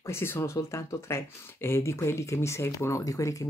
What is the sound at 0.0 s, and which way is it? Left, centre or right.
Speech, left.